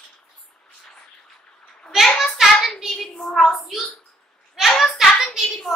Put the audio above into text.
When was Captain David Morehouse used? When was Captain David